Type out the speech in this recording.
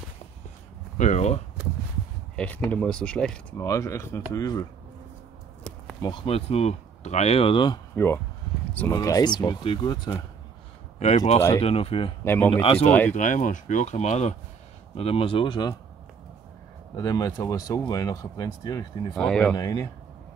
Ja. Echt nicht einmal so schlecht. Nein, ist echt nicht so übel. Machen wir jetzt nur drei, oder? Ja. Sollen wir Kreis machen? Mit die gut sein. Ja, ich brauche halt ja noch für. Nein, machen wir die drei. Die drei machst du. Ja, können wir auch da. Na, dann wir so, schau. Na, dann wir jetzt aber so, weil nachher brennt es direkt in die Vorbrenner rein.